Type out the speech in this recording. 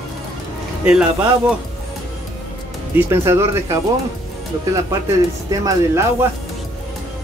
El lavabo, dispensador de jabón, lo que es la parte del sistema del agua.